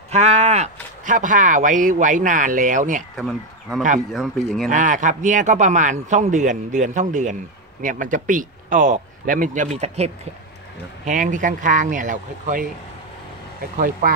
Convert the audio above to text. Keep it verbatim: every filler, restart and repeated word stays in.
ถ้าถ้าผ่าไว้ไว้นานแล้วเนี่ย ถ้ามันถ้ามันปีถ้ามันปีอย่างเงี้ยนะ อ่าครับเนี่ยก็ประมาณสองเดือนเดือนสองเดือนเนี่ยมันจะปิออกแล้วมันจะมีตะเข็บ แห้งที่ข้างๆเนี่ยเราค่อยๆค่อยๆฟาด